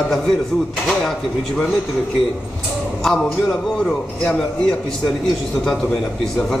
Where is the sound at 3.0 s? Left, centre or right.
Centre.